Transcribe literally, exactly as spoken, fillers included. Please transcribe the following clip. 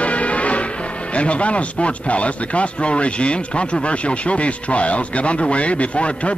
In Havana's Sports Palace, the Castro regime's controversial showcase trials get underway before a turbulent